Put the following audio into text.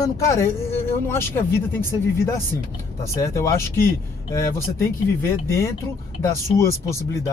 Cara, eu não acho que a vida tem que ser vivida assim, tá certo? Eu acho que você tem que viver dentro das suas possibilidades.